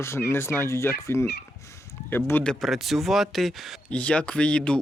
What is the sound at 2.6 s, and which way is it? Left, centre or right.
Speech, centre.